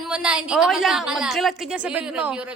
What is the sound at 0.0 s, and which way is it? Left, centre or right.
A woman's voice, centre.